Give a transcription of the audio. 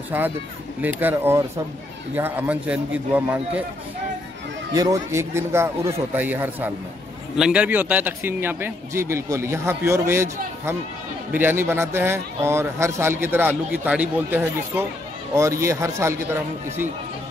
प्रसाद लेकर और सब यहाँ अमन चैन की दुआ मांग के ये रोज़ एक दिन का उर्स होता है ये हर साल में। लंगर भी होता है तकसीम यहाँ पे? जी बिल्कुल, यहाँ प्योर वेज हम बिरयानी बनाते हैं और हर साल की तरह आलू की ताड़ी बोलते हैं जिसको, और ये हर साल की तरह हम इसी।